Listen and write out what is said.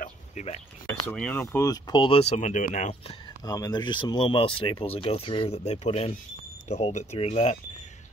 Be back. So when you're gonna pull this, I'm gonna do it now. And there's just some little metal staples that go through that they put in to hold it through that.